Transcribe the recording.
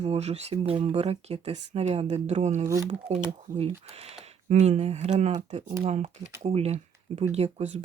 Вивожу всі бомби, ракети, снаряди, дрони, вибухову хвилю, міни, гранати, уламки, кулі, будь-яку зброю.